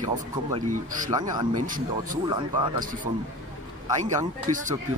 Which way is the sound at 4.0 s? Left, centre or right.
Centre.